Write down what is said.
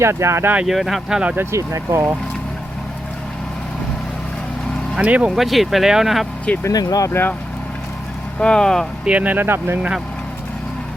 หยัดยาได้เยอะนะครับ ถ้าเราจะฉีดในกอ อันนี้ผมก็ฉีดไปแล้วนะครับ ฉีดไปหนึ่งรอบแล้ว ก็เตียนในระดับหนึ่งนะครับ